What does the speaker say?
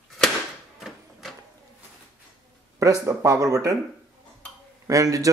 Press the power button and